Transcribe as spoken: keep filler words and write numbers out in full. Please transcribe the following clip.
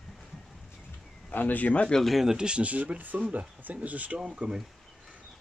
And as you might be able to hear in the distance, there's a bit of thunder. I think there's a storm coming.